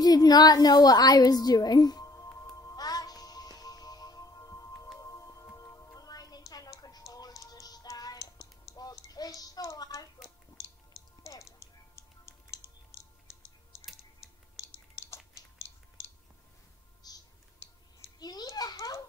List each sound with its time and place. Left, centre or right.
0.0 s a woman's voice: left
2.5 s music: left
5.9 s music: left
8.7 s tick: left
11.2 s music: left
17.0 s music: left
18.2 s a sound: left